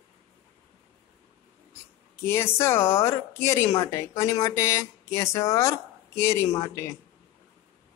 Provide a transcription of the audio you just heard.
કેસર કેરી માટે. કોની માટે? કેસર કેરી માટે.